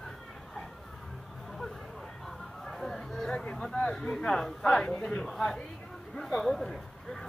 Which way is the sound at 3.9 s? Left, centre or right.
Centre.